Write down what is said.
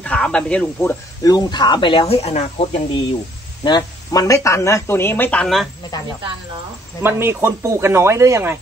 ถามไปไม่ใช่ลุงพูดลุงถามไปแล้วเฮ้ยอนาคตยังดีอยู่นะมันไม่ตันนะตัวนี้ไม่ตันนะ ไม่ตันหรอก ไม่ตันหรอ มันมีคนปลูกกันน้อยหรือยังไง?